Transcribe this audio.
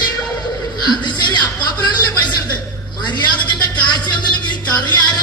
അത് ശരി, അപ്പാപ്പനാണല്ലേ പൈസ എടുത്ത്. മര്യാദക്ക് എന്റെ കാശ് തന്നില്ലെങ്കിൽ ഈ കറി ആരാ?